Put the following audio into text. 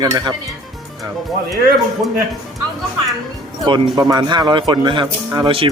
กันนะครับ ครับ บอกว่าเลยบางคนเนี่ย เอาก็ฝัน คนประมาณ 500 คนนะครับ 500ชี